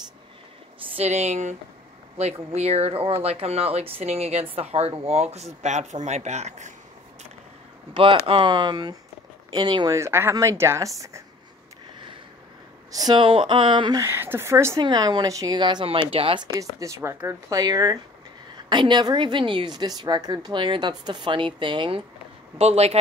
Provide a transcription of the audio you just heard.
sitting, like, weird, or, like, I'm not, like, sitting against the hard wall, because it's bad for my back. But, anyways, I have my desk. So, the first thing that I want to show you guys on my desk is this record player. I never even used this record player, that's the funny thing. But, like, I